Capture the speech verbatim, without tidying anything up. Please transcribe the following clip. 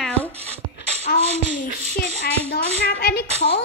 Holy shit, I don't have any coal.